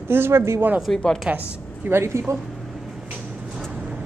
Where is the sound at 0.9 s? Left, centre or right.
Centre.